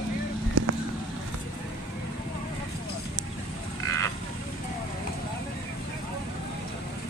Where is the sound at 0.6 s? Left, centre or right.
Right.